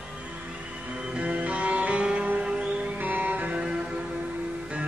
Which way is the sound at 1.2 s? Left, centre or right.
Right.